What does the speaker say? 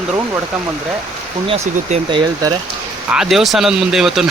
ಒಂದು ರೌಂಡ್ ಹೊಡ್ಕೊಂಬಂದರೆ ಪುಣ್ಯ ಸಿಗುತ್ತೆ ಅಂತ ಹೇಳ್ತಾರೆ. ಆ ದೇವಸ್ಥಾನದ ಮುಂದೆ ಇವತ್ತು.